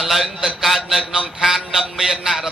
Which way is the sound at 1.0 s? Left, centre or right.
Right.